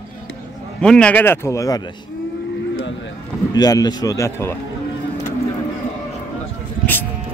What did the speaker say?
Bunun nə qədər ət olar qardaş? 150 kilo ət olar.